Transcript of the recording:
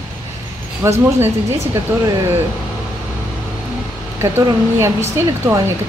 Возможно, это дети, которым не объяснили, кто они,